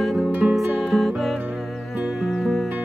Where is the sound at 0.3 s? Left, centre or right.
Centre.